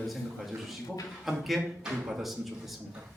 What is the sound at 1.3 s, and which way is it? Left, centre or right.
Speech, centre.